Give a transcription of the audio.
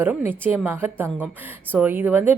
நிச்சயமாக தங்கும். ஸோ இது வந்து.